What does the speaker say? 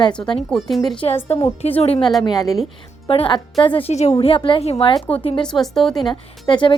जायचं होतं आणि कोथिंबीरची आज तर मोठी जोडी मला मिळालेली. पण आत्ता जशी जेवढी आपल्या हिवाळ्यात कोथिंबीर स्वस्त होती ना, त्याच्यापेक्षा.